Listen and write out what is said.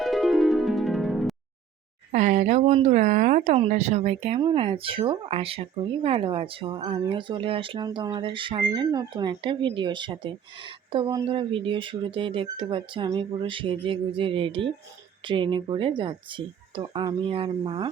Hello বন্ধুরা, তোমরা সবাই কেমন আছো? আশা করি ভালো আছো। আমিও চলে আসলাম তোমাদের সামনে নতুন একটা ভিডিওর সাথে। তো বন্ধুরা, ভিডিও শুরুতেই দেখতে পাচ্ছ আমি পুরো সেজে গুজে রেডি, ট্রেনে করে যাচ্ছি। তো আমি আর মা।